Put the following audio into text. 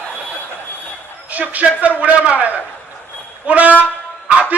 शिक्षक तर उड्या मारायला लागले. पुन्हा.